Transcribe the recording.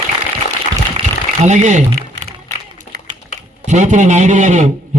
అలాగే చేతుల నాయుడు గారు.